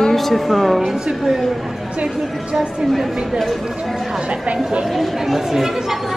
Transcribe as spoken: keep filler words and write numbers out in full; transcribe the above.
Beautiful. So keep it just in the middle. Perfect, thank you.